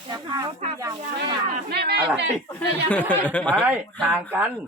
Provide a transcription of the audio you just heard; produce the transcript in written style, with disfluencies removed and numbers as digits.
แม่ อะไร ไม่ห่างกัน